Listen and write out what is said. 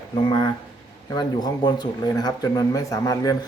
ลงมาให้มันอยู่ข้างบนสุดเลยนะครับ จนมันไม่สามารถเลื่อน